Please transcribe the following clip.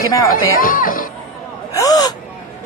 Him out a bit.